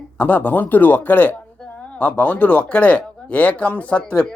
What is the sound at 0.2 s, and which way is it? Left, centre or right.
Speech, left.